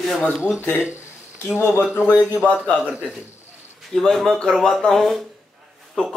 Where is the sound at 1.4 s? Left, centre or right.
Left.